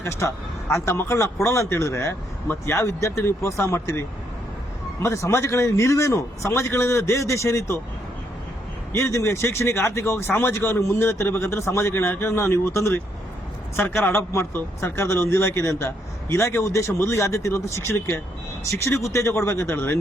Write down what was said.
ಕಷ್ಟ. ಅಂತ ಮಕ್ಕಳನ್ನ ಕೊಡಲ್ಲ ಅಂತ ಹೇಳಿದ್ರೆ ಮತ್ತೆ ಯಾವ ವಿದ್ಯಾರ್ಥಿ ನೀವು ಪ್ರೋತ್ಸಾಹ ಮಾಡ್ತೀರಿ? ಮತ್ತೆ ಸಮಾಜ ಕಲ್ಯಾಣ ನಿಲುವೇನು? ಸಮಾಜ ಕಲ್ಯಾಣದ ಧ್ಯೇಯ ಉದ್ದೇಶ ಏನಿತ್ತು? ಏನು ನಿಮಗೆ ಶೈಕ್ಷಣಿಕ, ಆರ್ಥಿಕವಾಗಿ, ಸಾಮಾಜಿಕವಾಗಿ ಮುಂದೆ ತರಬೇಕಂದ್ರೆ ಸಮಾಜ ಕಲ್ಯಾಣ ನೀವು ತಂದ್ರಿ. ಸರ್ಕಾರ ಅಡಾಪ್ಟ್ ಮಾಡ್ತು, ಸರ್ಕಾರದಲ್ಲಿ ಒಂದು ಇಲಾಖೆ ಇದೆ ಅಂತ. ಇಲಾಖೆ ಉದ್ದೇಶ ಮೊದಲಿಗೆ ಆದ್ಯತೆ ಇರುವಂಥ ಶಿಕ್ಷಣಕ್ಕೆ ಉತ್ತೇಜನ ಕೊಡ್ಬೇಕಂತ ಹೇಳಿದ್ರೆ.